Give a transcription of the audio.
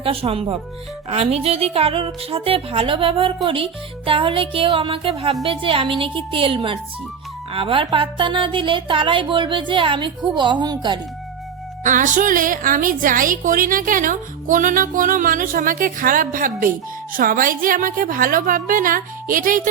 সম্ভব। আমি যদি কারোর সাথে ভালো ব্যবহার করি, তাহলে কেউ আমাকে ভাববে যে আমি নাকি তেল মারছি। আবার পাত্তা না দিলে তারাই বলবে যে আমি খুব অহংকারী। আসলে আমি যাই করি না কেন, কোনো না কোনো মানুষ আমাকে খারাপ ভাববেই। সবাই যে আমাকে ভালো ভাববে না, এটাই তো।